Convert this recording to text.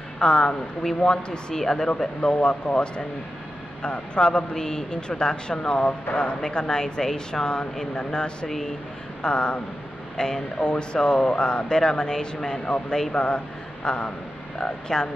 We want to see a little bit lower cost and probably introduction of mechanization in the nursery, and also better management of labor can.